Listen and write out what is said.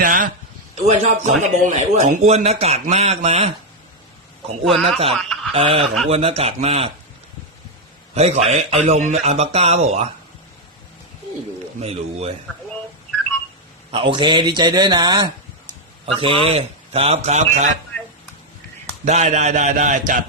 นะ อ้วนชอบกระบงไหนอ้วน ของอ้วนหน้ากากนาคนะ ของอ้วนหน้ากาก เออ ของอ้วนหน้ากากนาคเฮ้ยขอไอ้ลมอาบาก้าเปล่าวะ ไม่รู้ ไม่รู้เว้ยอ่ะโอเค ดีใจด้วยนะ โอเค ครับครับครับ ได้ได้ได้ได้จัด